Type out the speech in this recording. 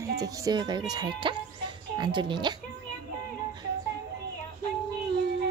이제 기저귀 갈고 잘까? 안 졸리냐?